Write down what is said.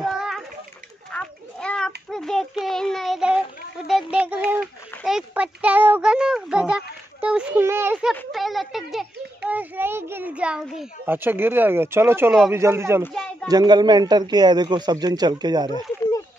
आप देख रहे हैं ना, इधर उधर देख रहे हो, तो एक पत्थर होगा ना बड़ा, तो उसमें ऐसे पैर लटक जाए और ऐसे ही गिर जाओगे। अच्छा, गिर जाएगा। चलो चलो, अभी जल्दी चलो। जंगल में एंटर किया है, देखो सब जन चल के जा रहे हैं।